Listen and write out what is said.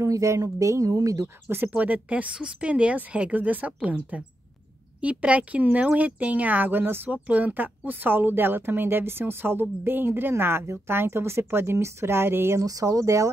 Um inverno bem úmido, você pode até suspender as regas dessa planta. E para que não retenha água na sua planta, o solo dela também deve ser um solo bem drenável, tá? Então, você pode misturar areia no solo dela.